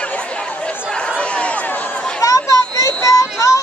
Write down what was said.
Stop up defense!